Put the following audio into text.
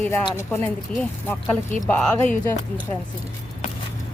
ఇలా అనుకునేందుకు మొక్కలకి బాగా యూజ్ అవుతుంది ఫ్రెండ్స్ ఇది.